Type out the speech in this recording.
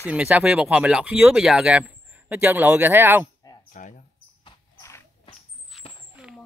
Mày sao phi một hồi mày lọt xuống dưới bây giờ kìa. Nó trơn lùi kìa thấy không?